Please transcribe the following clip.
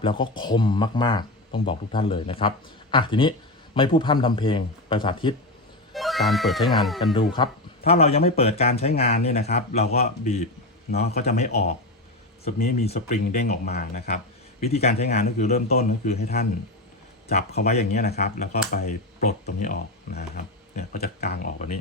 แล้วก็คมมากๆ ต้องบอกทุกท่านเลยนะครับอ่ะทีนี้ไม่พูดพร่ำทำเพลงไปสาธิต การเปิดใช้งานกันดูครับ ถ้าเรายังไม่เปิดการใช้งานเนี่ยนะครับ เราก็บีบเนาะก็จะไม่ออก สมีสปริงเด้งออกมานะครับ วิธีการใช้งานก็คือเริ่มต้นก็คือให้ท่าน จับเขาไว้อย่างนี้ยนะครับ แล้วก็ไปปลดตรงนี้ออกนะครับเนี่ยก็จะกางออกแบบนี้